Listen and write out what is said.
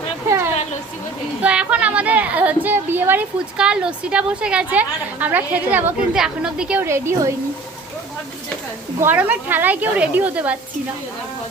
তো এখন আমাদের হচ্ছে বিয়ে বাড়ি ফুচকা আর লস্যিটা বসে গেছে, আমরা খেতে যাবো, কিন্তু এখন অবধি কেউ রেডি হয়নি। গরমের ঠেলায় কেউ রেডি হতে পারছি না।